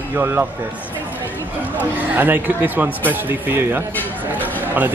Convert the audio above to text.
You'll love this. And they cook this one specially for you, yeah? On a